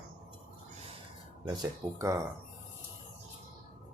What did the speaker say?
แล้วเสร็จปุ๊บก็